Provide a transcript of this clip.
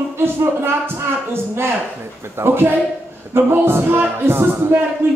Israel, and our time is now. Okay? The Most High is systematically